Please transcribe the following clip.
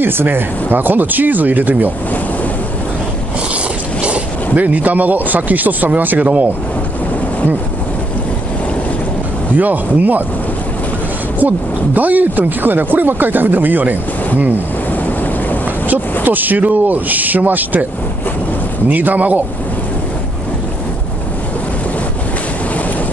いですね。あ、今度チーズ入れてみよう。で、煮卵、さっき一つ食べましたけども、うん、いや、うまい。これダイエットに効くよね。こればっかり食べてもいいよね。うん。ちょっと汁をしまして、煮卵。